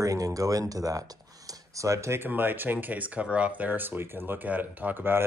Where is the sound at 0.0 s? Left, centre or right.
Right.